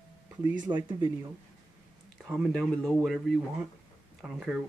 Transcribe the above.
Please like the video. Comment down below whatever you want. I don't care.